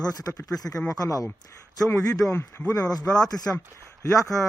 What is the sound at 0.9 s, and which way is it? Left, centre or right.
Speech, left.